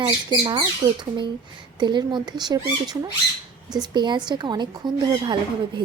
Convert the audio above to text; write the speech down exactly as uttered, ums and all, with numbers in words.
আজকে মা প্রথমেই তেলের মধ্যে সেরকম কিছু না, জাস্ট পেঁয়াজটাকে অনেকক্ষণ ধরে ভালোভাবে ভেজে।